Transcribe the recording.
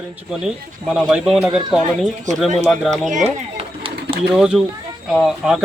మన వైభవ్ నగర్ కాలనీ కొర్రెముల గ్రామంలో ఈరోజు ఆకలి.